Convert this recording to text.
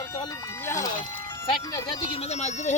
Cycle যেদিকে মাঝে মাছ দিবে।